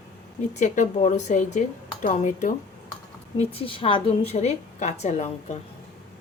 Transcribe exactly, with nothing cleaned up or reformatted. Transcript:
নিচ্ছি একটা বড় সাইজের টমেটো, নিচ্ছি স্বাদ অনুসারে কাঁচা লঙ্কা।